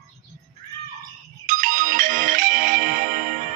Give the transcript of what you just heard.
(no speech)